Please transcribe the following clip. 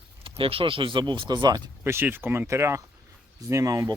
Якщо щось забув сказати, пишіть в коментарях, знімемо.